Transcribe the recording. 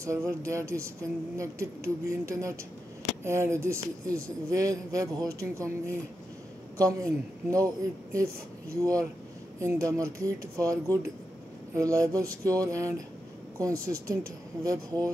Server that is connected to the internet, and this is where web hosting come in. Now, if you are in the market for good, reliable, secure and consistent web